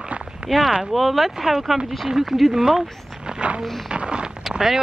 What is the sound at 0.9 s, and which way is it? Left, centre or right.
Speech, centre.